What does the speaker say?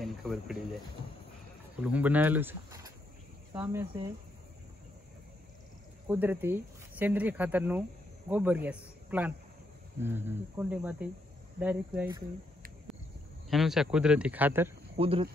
એને ખબર પડી જાય. ઓલું હું બનાવેલું છે? સામે છે કુદરતી સેન્દ્રિય ખાતરનું ગોબર ગેસ પ્લાન્ટ. કુંડીમાંથી ડાયરેક્ટ જાય છે. એનું છે કુદરતી ખાતર. કુદરત.